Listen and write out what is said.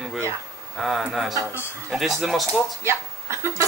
Wheel. Yeah. Ah, nice. And this is the mascot? Yeah.